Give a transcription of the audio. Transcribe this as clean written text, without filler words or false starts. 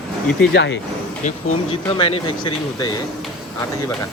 इथे जे आहे हे फोम जिथं मॅन्युफॅक्चरिंग होतं आहे, आता हे बघा.